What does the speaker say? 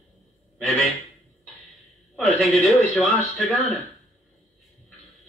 Maybe. Well, the thing to do is to ask Tegana.